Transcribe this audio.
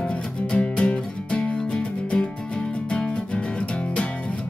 (no speech)